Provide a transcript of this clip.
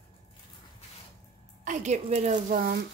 I get rid of